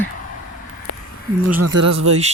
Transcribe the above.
I można teraz wejść.